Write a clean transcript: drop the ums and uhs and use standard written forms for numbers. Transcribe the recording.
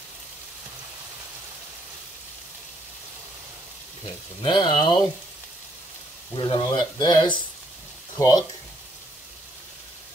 Okay, so now we're going to let this cook.